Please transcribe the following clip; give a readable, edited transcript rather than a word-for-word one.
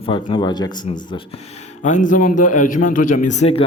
Farkına varacaksınızdır. Aynı zamanda Ercüment Hocam Instagram.